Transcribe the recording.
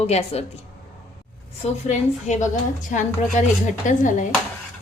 गॅसवरती. So friends, हे बघा, छान प्रकारे हे घट्ट झालं आहे.